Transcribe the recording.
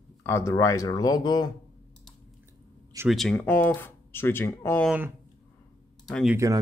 At the Rizr logo, switching off, switching on, and you can